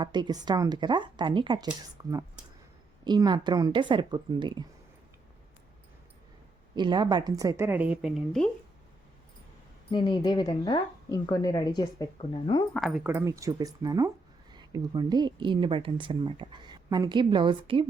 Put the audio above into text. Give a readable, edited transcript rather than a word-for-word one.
Extra ఉంది కదా, దాన్ని కట్ చేసేసుకుందాం. ఈ మాత్రం ఉంటే సరిపోతుంది. ఇలా బటన్స్ అయితే రెడీ అయిపోయినాయండి. నేను ఇదే విధంగా ఇంకొన్ని రెడీ చేసి పెట్టుకున్నాను, అవి కూడా మీకు చూపిస్తున్నాను. ఇవిగోండి, ఇన్ని బటన్స్ అనమాట. మనకి బ్లౌజ్కి.